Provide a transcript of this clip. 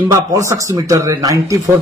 କିମ୍ବା ପଲ୍ସ ଅକ୍ସିମିଟରରେ 94।